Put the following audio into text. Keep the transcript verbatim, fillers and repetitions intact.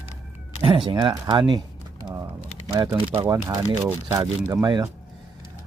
Singa na honey. Uh, may atong ipakuan honey og saging gamay, no.